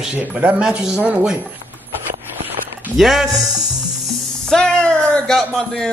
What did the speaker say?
Yet, but that mattress is on the way. Yes, sir. Got my damn